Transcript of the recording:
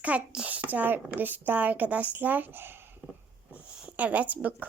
Kaç düştü arkadaşlar. Evet, bu.